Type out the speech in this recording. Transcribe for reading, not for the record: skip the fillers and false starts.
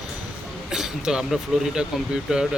তো আমরা Florida computer.